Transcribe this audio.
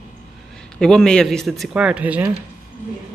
Eu amei a vista desse quarto, Regina.